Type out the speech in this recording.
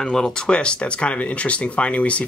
Little twist that's kind of an interesting finding we see.